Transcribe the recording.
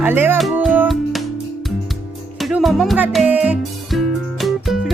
आले बाबू. सिडू मम्मम खाते.